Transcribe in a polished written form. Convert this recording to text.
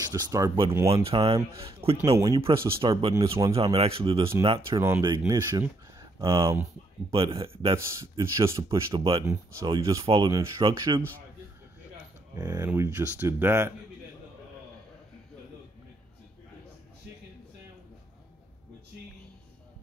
The start button one time. Quick note, when you press the start button this one time, it actually does not turn on the ignition, but it's just to push the button. So you just follow the instructions, and we just did that.